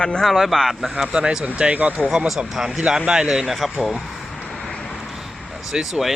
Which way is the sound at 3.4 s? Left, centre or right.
Centre.